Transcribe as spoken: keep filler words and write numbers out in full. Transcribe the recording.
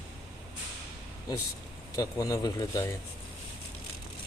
Ось так вона виглядає.